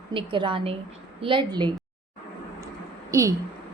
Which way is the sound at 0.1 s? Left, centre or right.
Centre.